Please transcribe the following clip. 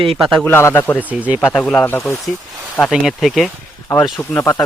এই পাতাগুলো আলাদা করেছি, যে পাতাগুলো আলাদা করেছি কাটিংয়ের থেকে, আবার শুকনো পাতা।